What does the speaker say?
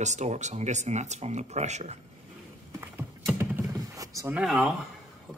Stork, so I'm guessing that's from the pressure. So now,